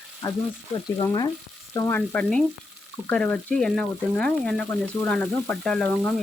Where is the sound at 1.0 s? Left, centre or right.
Centre.